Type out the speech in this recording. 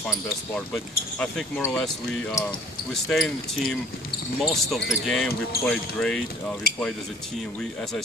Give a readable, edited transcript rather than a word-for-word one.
Find best part, but I think more or less we stay in the team most of the game. We played great. We played as a team. We, as I